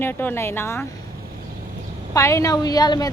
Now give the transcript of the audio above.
నైనా పైన ఉయ్యాల మీద.